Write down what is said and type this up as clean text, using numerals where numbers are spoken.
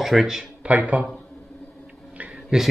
Cartridge paper. This